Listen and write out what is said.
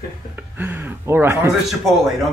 All right. As long as it's Chipotle, don't